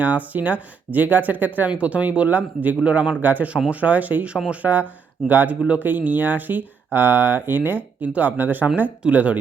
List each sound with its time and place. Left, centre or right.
0.0 s speech: right